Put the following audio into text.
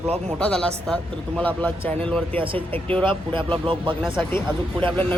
Blog मोठा झाला असता. तर तुम्हाला आपला चॅनलवरती असेच ॲक्टिव्ह राहा पुढे आपला ब्लॉग बघण्यासाठी. अजून पुढे आपल्या.